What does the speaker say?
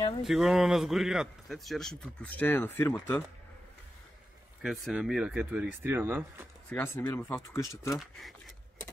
Сигурно на сгори град. След вчерашното посещение на фирмата, където се намира, където е регистрирана, сега се намираме в автокъщата.